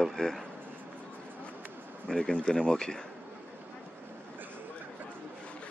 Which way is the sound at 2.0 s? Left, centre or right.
Centre.